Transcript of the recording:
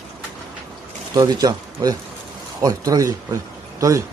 トラビちゃん、おいで。おい、トラビジ、おい、トラビジ。